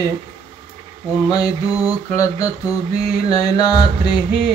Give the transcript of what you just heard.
امید وکړه د توبې لیلا ترې.